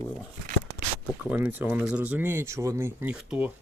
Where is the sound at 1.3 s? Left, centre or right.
Centre.